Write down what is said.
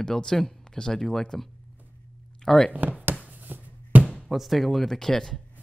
Build soon, because I do like them. All right, let's take a look at the kit.